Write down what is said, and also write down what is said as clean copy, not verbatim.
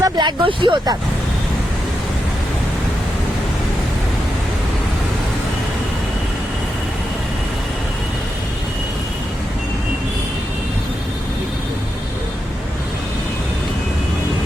Black गोष्टी होतात.